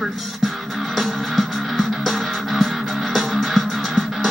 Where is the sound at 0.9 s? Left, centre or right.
Centre.